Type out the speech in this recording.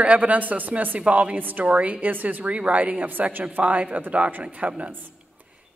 Evidence of Smith's evolving story is his rewriting of Section 5 of the Doctrine and Covenants.